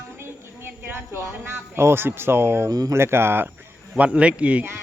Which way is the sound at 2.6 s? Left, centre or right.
Right.